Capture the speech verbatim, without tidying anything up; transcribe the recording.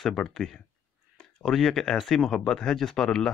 से बढ़ती है और ये एक ऐसी मोहब्बत है जिस पर अल्लाह।